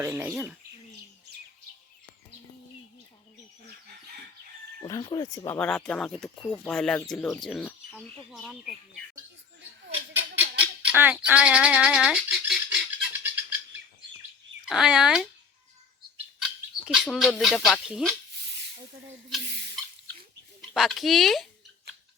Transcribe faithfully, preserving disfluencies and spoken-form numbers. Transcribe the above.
নাই জানো, উঠান করেছে বাবা। রাত্রে আমার কিন্তু খুব ভয় লাগছিল ওর জন্য। আয় আয় আয় আয় আয় আয় আয়, কি সুন্দর দুইটা পাখি। পাখি।